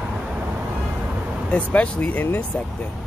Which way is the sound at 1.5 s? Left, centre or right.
Left.